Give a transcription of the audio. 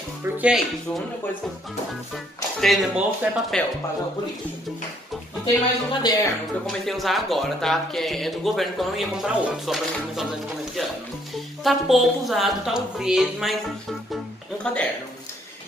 Porque é isso, a única coisa que eu tenho no bolso é papel, pra jogar pro lixo. E tem mais um caderno que eu comecei a usar agora, tá? Porque é do governo, que eu não ia comprar outro, só pra mim começar a usar no começo de ano. Tá pouco usado, talvez, mas um caderno.